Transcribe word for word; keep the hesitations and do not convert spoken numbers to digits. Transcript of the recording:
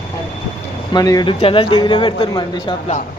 మన YouTube channel టీవీలో పెడతారు మండి షాప్లో.